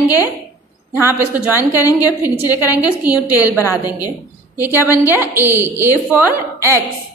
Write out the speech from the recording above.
यहाँ पे इसको ज्वाइन करेंगे, फिर नीचे लेकर आएंगे, उसकी यूं टेल बना देंगे। ये क्या बन गया? A, A for X.